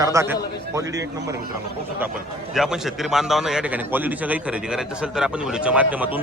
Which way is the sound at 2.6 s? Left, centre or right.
Centre.